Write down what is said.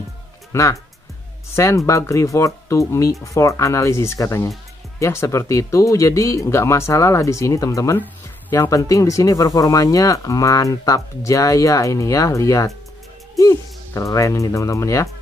Nah, send bug report to me for analysis katanya. Ya, seperti itu. Jadi nggak masalah lah di sini teman-teman. Yang penting di sini performanya mantap jaya ini ya. Lihat. Ih, keren ini teman-teman ya.